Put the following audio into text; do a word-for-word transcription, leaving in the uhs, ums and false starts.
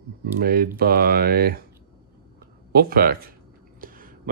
Made by Wolfpack.